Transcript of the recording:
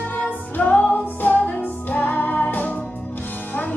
Slow Southern style.